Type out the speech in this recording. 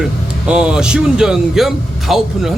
시운전 겸 가오픈을.